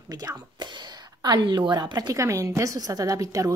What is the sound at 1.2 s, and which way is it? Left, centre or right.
A woman's voice, right.